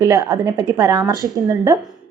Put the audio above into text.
അതിനെപ്പറ്റി പരാമർശിക്കുന്നുണ്ട്.